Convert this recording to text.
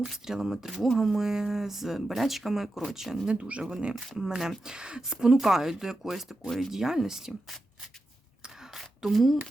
Обстрілами, тривогами, з болячками. Коротше, не дуже вони мене спонукають до якоїсь такої діяльності. Тому.